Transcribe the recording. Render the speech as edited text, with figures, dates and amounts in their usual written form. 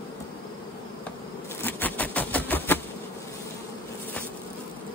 (no speech)